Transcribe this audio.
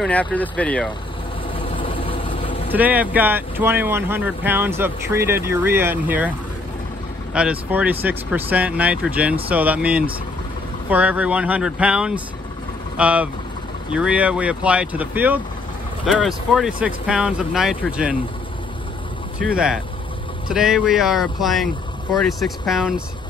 After this video. Today I've got 2,100 pounds of treated urea in here. That is 46% nitrogen, so that means for every 100 pounds of urea we apply to the field, there is 46 pounds of nitrogen to that. Today we are applying 46 pounds.